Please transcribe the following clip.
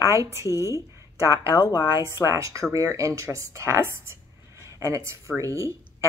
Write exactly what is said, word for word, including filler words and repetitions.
dot L Y slash career interest test, and it's free.